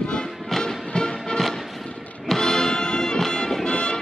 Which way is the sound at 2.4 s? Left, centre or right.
Centre.